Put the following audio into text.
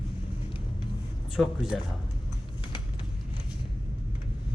Çok güzel ha.